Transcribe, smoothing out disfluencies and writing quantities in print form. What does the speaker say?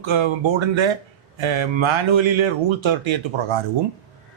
ബോർഡിന്റെ മാനുവലിലെ റൂൾ 38 പ്രകാരവും.